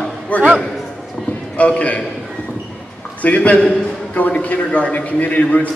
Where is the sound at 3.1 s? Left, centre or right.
Left.